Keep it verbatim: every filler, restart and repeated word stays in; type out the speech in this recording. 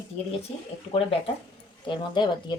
দিয়ে দিয়েছি একটু করে ব্যাটার, তো এর মধ্যে এবার দিয়ে।